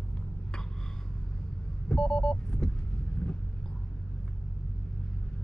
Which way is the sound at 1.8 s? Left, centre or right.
Centre.